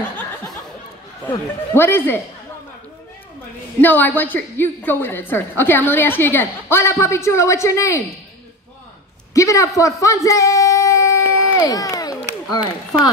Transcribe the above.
What is it? No, I want your, you go with it, sir. Okay, I'm going to ask you again. Hola, papi chulo, what's your name? Give it up for Fonzie! All right, Fonz.